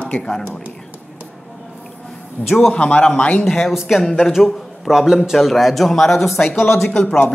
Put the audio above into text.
के कारण हो रही है। जो हमारा माइंड है उसके अंदर जो प्रॉब्लम चल रहा है, जो हमारा जो साइकोलॉजिकल प्रॉब्लम।